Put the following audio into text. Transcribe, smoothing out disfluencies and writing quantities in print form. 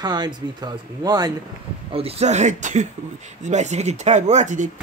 Times because one, I already saw it, two, this is my second time watching it.